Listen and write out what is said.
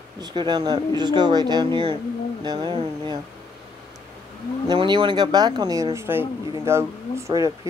You just go down that. You just go right down here, down there, and yeah. And then when you want to go back on the interstate, you can go straight up here.